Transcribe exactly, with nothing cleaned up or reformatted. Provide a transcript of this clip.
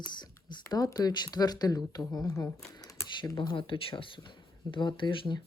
З, з датою четвертого лютого. Ого, ще багато часу. Два тижні.